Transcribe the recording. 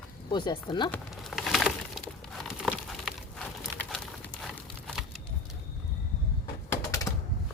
పోసేస్తున్నా.